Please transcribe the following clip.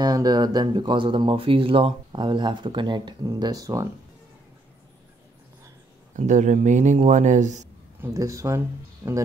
And then because of the Murphy's law, I will have to connect this one. And the remaining one is this one, and the